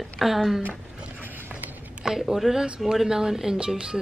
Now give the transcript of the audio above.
I ordered us watermelon and juices.